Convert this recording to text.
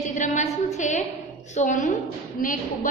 ચિત્રમાં શું છે? સોનું ને ખૂબ.